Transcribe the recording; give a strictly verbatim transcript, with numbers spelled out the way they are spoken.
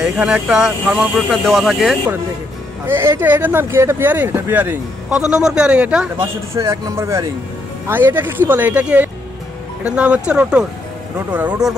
এখানে একটা thermal protector দেওয়া থাকে। করেন দেখি। এটা এটার নাম কি? এটা বিয়ারিং। এটা বিয়ারিং। কত নম্বর বিয়ারিং এটা? এটা বাষট্টিশো এক নম্বর বিয়ারিং। আর এটাকে কি বলে? এটাকে এটার নাম হচ্ছে rotor. Rotor. Rotor.